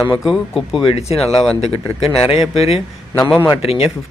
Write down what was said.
நமக்கு குப்பு வெடித்து நல்லா வந்துக்கிட்டு இருக்கு. நிறைய பேர் நம்ப மாட்டீங்க.